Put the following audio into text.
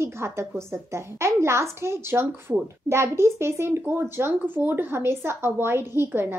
घातक हो सकता है। एंड लास्ट है junk food. Diabetes patient को जंक फूड हमेशा अवॉइड ही करना।